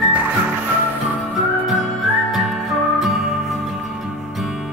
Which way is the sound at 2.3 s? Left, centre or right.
Centre.